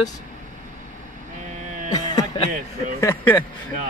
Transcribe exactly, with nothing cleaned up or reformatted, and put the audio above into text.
Man, I guess, bro. Nah.